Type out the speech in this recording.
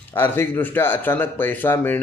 आर्थिकदृष्ट्या अचानक पैसा मिळणे.